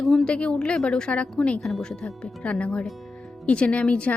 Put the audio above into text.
ঘুম থেকে উঠলে এবার ও সারাক্ষণ এইখানে বসে থাকবে রান্নাঘরে। কিচেনে আমি যা।